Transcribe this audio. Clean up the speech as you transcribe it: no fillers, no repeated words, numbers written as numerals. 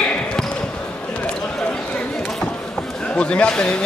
По земята не.